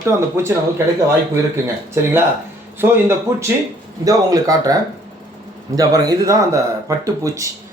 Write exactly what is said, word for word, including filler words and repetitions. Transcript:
அந்த பூச்சி நமக்கு கிடைக்க வாய்ப்பு இருக்குங்க, சரிங்களா? ஸோ இந்த பூச்சி இதோ உங்களுக்கு காட்டுறேன். இந்த பாருங்க, இதுதான் அந்த பட்டு பூச்சி.